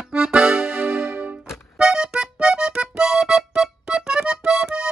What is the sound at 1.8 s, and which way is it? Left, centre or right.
Music, centre.